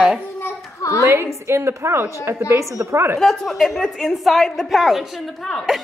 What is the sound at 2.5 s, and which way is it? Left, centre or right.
Speech, right.